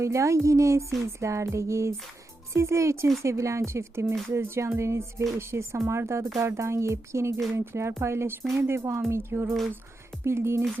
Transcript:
Yine sizlerleyiz. Sizler için sevilen çiftimiz Özcan Deniz ve eşi Samar Dadgar'dan yepyeni görüntüler paylaşmaya devam ediyoruz. Bildiğiniz